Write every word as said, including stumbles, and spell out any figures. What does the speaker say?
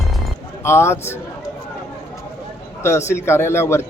आज तहसील कार्यालयावर.